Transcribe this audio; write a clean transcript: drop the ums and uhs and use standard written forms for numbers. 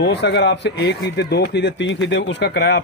दोस्त अगर आपसे एक खरीदे, दो खरीदे, तीन खरीदे, उसका किराया।